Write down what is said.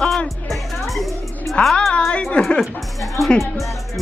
Hi. Hi.